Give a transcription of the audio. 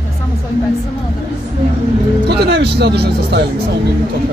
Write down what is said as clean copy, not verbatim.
Samo svojih pesama, onda Ko te najviše zadužen za styling, samo mi to.